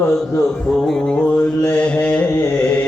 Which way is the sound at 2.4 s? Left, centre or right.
Left.